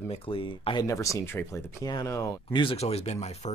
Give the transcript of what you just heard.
Rhythmically. I had never seen Trey play the piano. Music's always been my first.